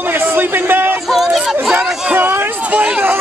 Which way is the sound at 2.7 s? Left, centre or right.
Centre.